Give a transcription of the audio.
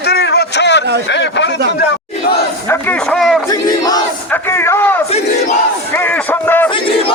30 বছর এই ফরিদগঞ্জে একই সুর, একই রাস, কি সুন্দর।